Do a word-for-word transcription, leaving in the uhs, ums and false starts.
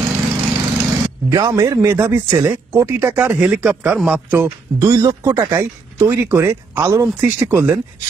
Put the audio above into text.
গ্রামের মেধাবী ছেলে কোটি টাকার হেলিকপ্টার মাত্র দুই লক্ষ টাকায় তৈরি করে আলোড়ন সৃষ্টি করলেন।